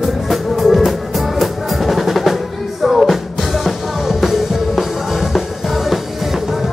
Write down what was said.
So.